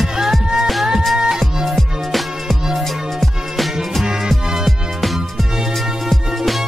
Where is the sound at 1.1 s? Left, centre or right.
Centre.